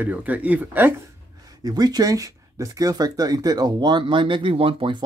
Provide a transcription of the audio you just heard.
Okay, if we change the scale factor instead of negative 1.5.